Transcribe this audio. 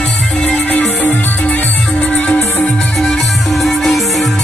(no speech)